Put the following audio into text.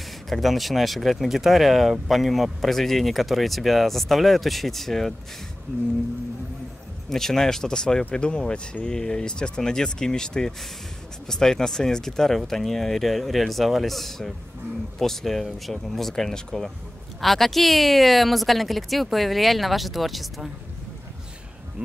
Когда начинаешь играть на гитаре, помимо произведений, которые тебя заставляют учить, начинаешь что-то свое придумывать. И, естественно, детские мечты постоять на сцене с гитарой, вот они реализовались после уже музыкальной школы. А какие музыкальные коллективы повлияли на ваше творчество?